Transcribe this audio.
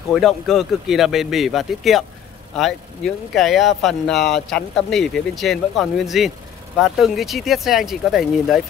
Khối động cơ cực kỳ là bền bỉ và tiết kiệm. Đấy, những cái phần chắn tấm nỉ phía bên trên vẫn còn nguyên zin. Và từng cái chi tiết xe anh chị có thể nhìn thấy.